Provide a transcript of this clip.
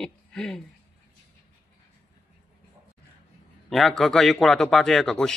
你看哥哥一过来都把这些狗狗。